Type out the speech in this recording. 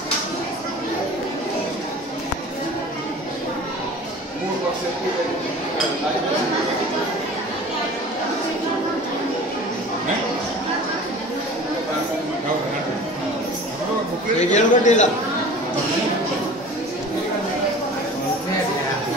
ಈಗ ಏಳು ಗಂಟೆ ಇಲ್ಲ.